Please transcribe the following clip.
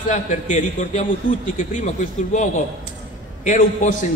Perché ricordiamo tutti che prima questo luogo era un po' senza.